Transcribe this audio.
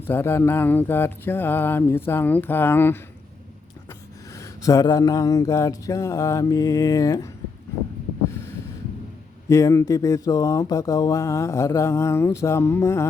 สรณัง คัจฉามิ สังฆัง สรณัง คัจฉามิ อิติปิโส ภะคะวา อะระหัง สัมมา